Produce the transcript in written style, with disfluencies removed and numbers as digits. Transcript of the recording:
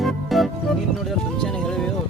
ನೀನು ನೋಡಿದ್ರೆ ದುಮ್ಚಾನ ಹೇಳುವೆ.